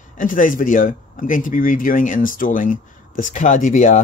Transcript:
In today's video, I'm going to be reviewing and installing this CarDVR